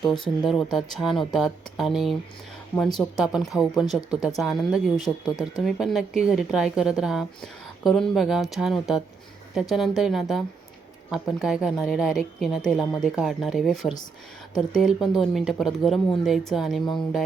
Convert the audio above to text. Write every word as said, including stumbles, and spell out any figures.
सुंदर होतात, छान होतात आणि मनसोक्त आपण खाऊ पण शकतो, त्याचा आनंद घेऊ शकतो. तर तुम्ही पण नक्की घरी ट्राय करत राहा, करून बघा, छान होतात. त्याच्यानंतर ना आता आपण काय करणार आहे, डायरेक्ट ना तेलामध्ये काढणार आहे वेफर्स. तर तेल पण दोन मिनटं परत गरम होऊन द्यायचं आणि मग डाय.